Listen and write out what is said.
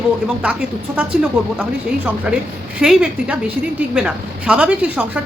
এবং তাকে তুচ্ছতাচ্ছিল্য করবো, তাহলে সেই সংসারে সেই ব্যক্তিটা বেশি দিন টিকবে না। স্বাভাবিক সেই সংসার।